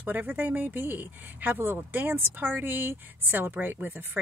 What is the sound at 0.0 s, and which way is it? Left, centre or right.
A woman's voice, right.